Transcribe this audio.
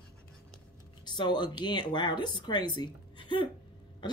So again, wow, this is crazy. I